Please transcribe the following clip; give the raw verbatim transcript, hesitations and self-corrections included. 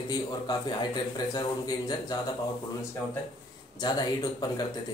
थी और काफ़ी हाई टेम्परेचर और उनके इंजन ज़्यादा पावरफुल होने से क्या होता है, ज़्यादा हीट उत्पन्न करते थे।